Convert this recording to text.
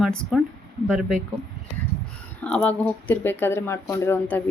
ಮಾಡಿಸ್ಕೊಂಡು ಬರಬೇಕು. ಆವಾಗ ಹೋಗ್ತಿರ್ಬೇಕಾದ್ರೆ ಮಾಡ್ಕೊಂಡಿರೋವಂಥ.